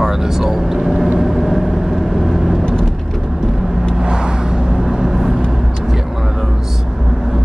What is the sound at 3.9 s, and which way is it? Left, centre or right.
Vehicle, right.